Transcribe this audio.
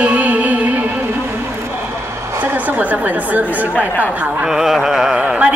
这个是我的粉丝，不是我的道头。